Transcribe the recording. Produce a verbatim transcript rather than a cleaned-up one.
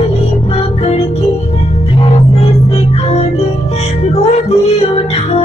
पकड़ के फिर से सिखा दे, गोदी उठा।